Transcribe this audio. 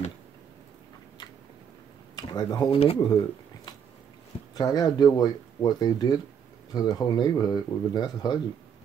Like the whole neighborhood. So I gotta deal with what they did to the whole neighborhood with Vanessa Hudgens.